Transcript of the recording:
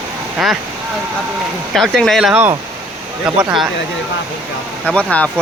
ฮะ กลับจังไดล่ะเฮา ถ้าบ่ถ่า ถ้าบ่ถ่าฝ